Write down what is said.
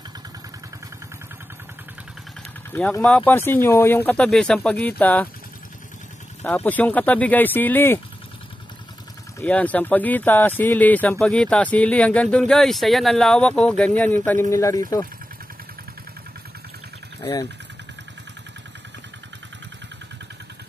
Yan, kung mapapansin nyo, yung katabi, sampagita. Tapos yung katabi guys, sili. Ayan, sampagita, sili, sampagita, sili. Hanggang dun guys. Ayan, ang lawak oh. Ganyan yung tanim nila rito. Ayan.